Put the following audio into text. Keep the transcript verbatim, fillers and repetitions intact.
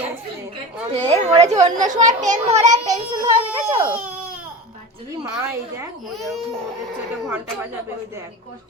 এই মরেছে, অন্য সময় পেন ধরে, পেন্সিল ধরে, দেখেছো? কি মা, এই দেখ, ওই দেখ, ঘুমোতে ঘন্টা বাজাবে, ওই দেখ।